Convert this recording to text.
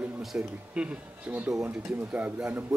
Ma sër bi. Fi ma toogoon ci cimikaay bi daal na.